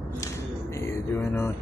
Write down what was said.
How you doing out?